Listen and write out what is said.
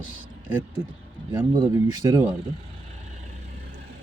Et dedim. Yanımda da bir müşteri vardı.